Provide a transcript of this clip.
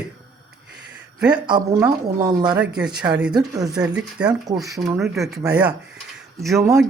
Ve abone olanlara geçerlidir. Özellikle kurşununu dökmeye. Cuma.